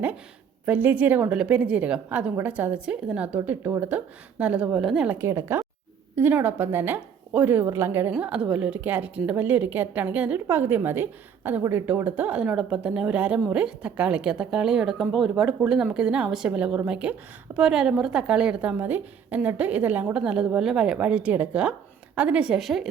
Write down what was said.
വലിയ ജീരകം ഉണ്ടല്ലോ, പെരുംജീരകം, അതും കൂടെ ചതച്ച് ഇതിനകത്തോട്ട് ഇട്ട് കൊടുത്ത് നല്ലതുപോലെ ഒന്ന് ഇളക്കിയെടുക്കാം. ഇതിനോടൊപ്പം തന്നെ ഒരു ഉരുളൻകിഴങ്ങ്, അതുപോലെ ഒരു ക്യാരറ്റിന്റെ വലിയൊരു ക്യാരറ്റാണെങ്കിൽ അതിന്റെ ഒരു പകുതി മതി, അതും കൂടി ഇട്ട് കൊടുത്ത് അതിനോടൊപ്പം തന്നെ ഒരു അരമുറി തക്കാളിക്ക്, തക്കാളി എടുക്കുമ്പോൾ ഒരുപാട് പുളി നമുക്കിതിന് ആവശ്യമില്ല കുറുമയ്ക്ക്. അപ്പോൾ ഒരു അരമുറി തക്കാളി എടുത്താൽ മതി. എന്നിട്ട് ഇതെല്ലാം കൂടെ നല്ലതുപോലെ വഴറ്റിയെടുക്കുക. അതിനുശേഷം.